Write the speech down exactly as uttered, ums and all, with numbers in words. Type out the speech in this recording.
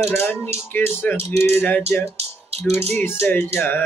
रानी के संग राजा डोली सजा।